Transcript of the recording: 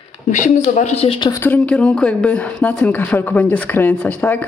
Musimy zobaczyć jeszcze, w którym kierunku jakby na tym kafelku będzie skręcać, tak?